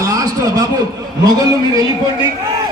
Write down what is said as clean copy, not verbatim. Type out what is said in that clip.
Last బాబు మొగళ్ళు మీరు వెళ్ళిపోండి.